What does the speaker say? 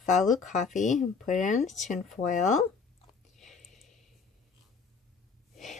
Falu coffee and put it on tin foil.